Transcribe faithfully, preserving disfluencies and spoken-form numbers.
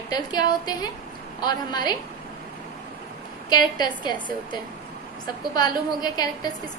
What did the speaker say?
क्या होते हैं और हमारे कैरेक्टर्स कैसे होते हैं। सबको मालूम हो गया कैरेक्टर्स किसको।